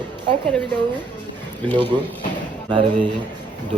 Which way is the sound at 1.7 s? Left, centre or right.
Centre.